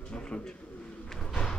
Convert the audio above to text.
На фронті.